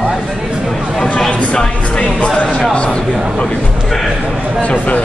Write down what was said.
Okay. So for